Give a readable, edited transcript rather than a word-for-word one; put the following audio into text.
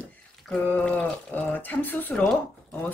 참수수로.